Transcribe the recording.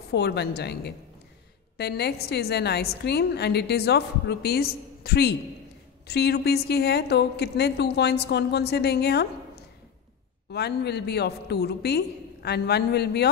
4 बन जाएंगे। Then next is an ice cream and it is of ₹3. 3 rupees की है तो कितने 2 कॉइन्स कौन कौन से देंगे हम? One will be of 2 rupee and one will be